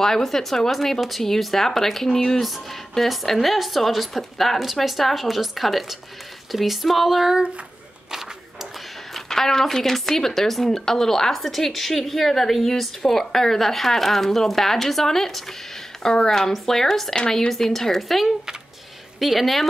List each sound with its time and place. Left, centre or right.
0.0 s a woman's voice: centre
2.4 s speech: centre
9.1 s a woman's voice: centre
17.1 s a woman's voice: left
17.5 s a woman's voice: centre